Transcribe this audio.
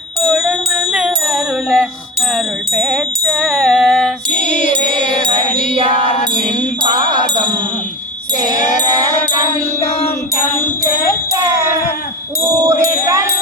உடன் வந்து அருள அருள் பெற்ற. சீரேரடியார் நின் பாதம் சேர கண்டும் கண் கெட்ட ஊரே.